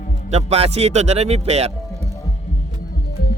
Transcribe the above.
จำปาสี่ต้นจะได้มีแปด